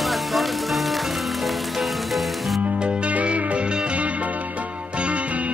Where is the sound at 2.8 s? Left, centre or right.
Right.